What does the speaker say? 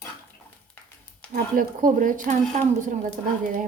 आपलं खोबरं छान तांबूस रंगाचं भाजलेलं आहे.